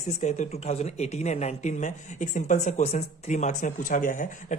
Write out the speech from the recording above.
करें तो 2018 एंड 19 में एक सिंपल सा क्वेश्चन 3 मार्क्स में पूछा गया है।